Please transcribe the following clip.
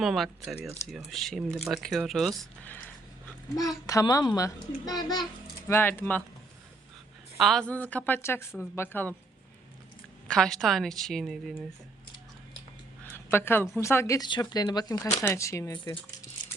Olmamaktır yazıyor. Şimdi bakıyoruz. Tamam mı? Baba. Verdim, al. Ağzınızı kapatacaksınız bakalım. Kaç tane çiğnediniz? Bakalım. Kumsal, getir çöplerini, bakayım kaç tane çiğnedin.